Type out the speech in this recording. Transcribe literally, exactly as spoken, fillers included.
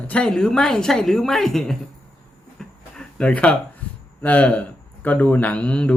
ใช่หรือไม่ใช่หรือไม่ นะครับ เออ ก็ดูหนังดู